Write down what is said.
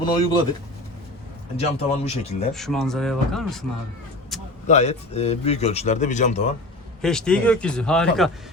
Buna uyguladık. Cam tavan bu şekilde. Şu manzaraya bakar mısın abi? Gayet büyük ölçülerde bir cam tavan. HD gökyüzü harika.